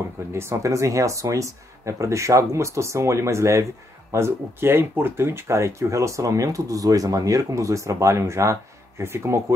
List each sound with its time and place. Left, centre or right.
0.3 s speech: right